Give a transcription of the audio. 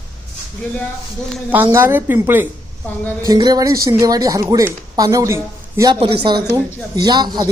गेल्या 2 महिन्या पांगारे, पिंपळे, पांगारे, ठिंगरेवाडी, शिंदेवाडी, हरगुडे, पानवडी या परिसरातून या.